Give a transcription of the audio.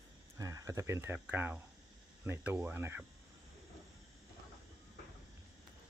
ก็จะเป็นแถบกาว ในตัวนะครับ